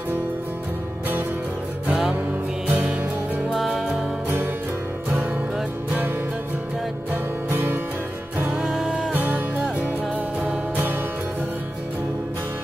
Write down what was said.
Kami muak.